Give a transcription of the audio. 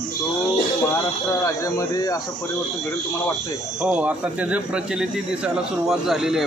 तो महाराष्ट्र राज्यामध्ये असं परिवर्तन घडेल तुम्हाला वाटतंय? हो, आता त्याचे प्रचलिती दिसायला सुरुवात झालेली आहे.